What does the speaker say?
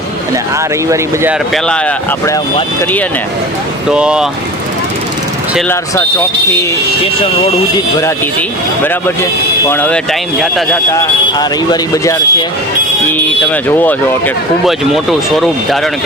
અને આ રવિવારી બજાર પહેલાં આપણે આમ વાત કરીએ ને તો સેલારસા ચોકથી સ્ટેશન રોડ સુધી જ ભરાતી હતી, બરાબર છે. પણ હવે ટાઈમ જતા જતા આ રવિવારી બજાર છે એ તમે જુઓ છો કે ખૂબ જ મોટું સ્વરૂપ ધારણ.